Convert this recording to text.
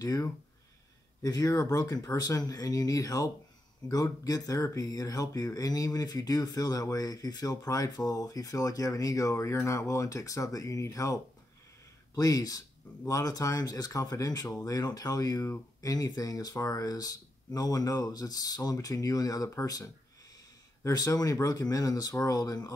Do. If you're a broken person and you need help, go get therapy. It'll help you. And even if you do feel that way, if you feel prideful, if you feel like you have an ego or you're not willing to accept that you need help, please, a lot of times it's confidential. They don't tell you anything as far as no one knows. It's only between you and the other person. There's so many broken men in this world, and